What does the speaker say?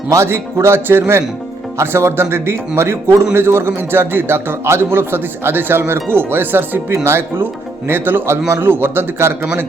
మాజీ కుడా చైర్మన్ హర్షవర్ధన్ రెడ్డి మరియు కోడుమూరు నియోజకవర్గం ఇన్ఛార్జి డాక్టర్ ఆదిమూలపు సతీష్ ఆదేశాల మేరకు వైఎస్ఆర్సీపీ నాయకులు, నేతలు, అభిమానులు వర్ధంతి కార్యక్రమాన్ని